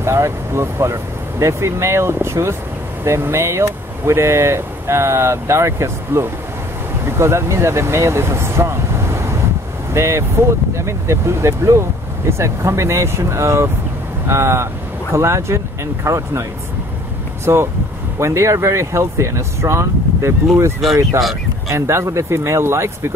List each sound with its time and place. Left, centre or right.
0.0 s speech: right
17.5 s speech: right